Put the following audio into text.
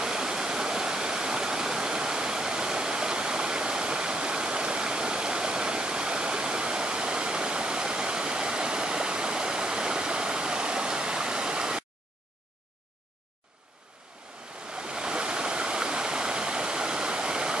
(no speech)